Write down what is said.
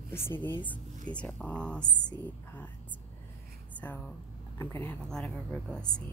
You see these? These are all seed pods. So I'm going to have a lot of arugula seed.